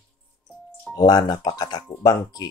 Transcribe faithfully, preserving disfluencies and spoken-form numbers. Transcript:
Lana pakataku bangki.